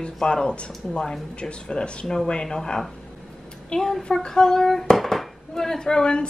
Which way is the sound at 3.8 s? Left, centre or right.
Centre.